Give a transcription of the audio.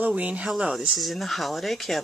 Halloween Hello. This is in the holiday catalog.